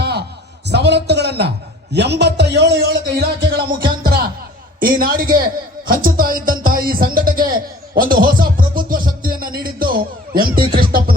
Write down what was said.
ಸವಲತ್ತುಗಳನ್ನ 87 ಇಲಾಖೆಗಳ ಮುಖಾಂತರ ಈ ನಾಡಿಗೆ ಹಂಚುತ್ತಾ ಇದ್ದಂತಹ ಈ ಸಂಘಟನೆಗೆ ಒಂದು ಹೊಸ ಪ್ರಭುತ್ವ ಶಕ್ತಿಯನ್ನ ನೀಡಿದ್ದು MT Krishnappa.